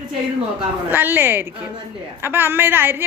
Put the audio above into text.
ചെയ്ത് നോക്കാം മോളെ. നല്ലതായിരിക്കും. നല്ലയാ. അപ്പൊ അമ്മ ഇത് അരിഞ്ഞ.